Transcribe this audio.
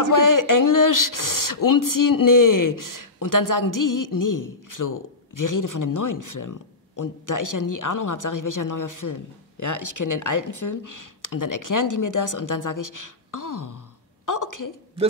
Broadway, Englisch, umziehen, nee. Und dann sagen die, nee, Flo, wir reden von dem neuen Film. Und da ich ja nie Ahnung habe, sage ich, welcher neuer Film? Ja, ich kenne den alten Film. Und dann erklären die mir das und dann sage ich, oh, okay.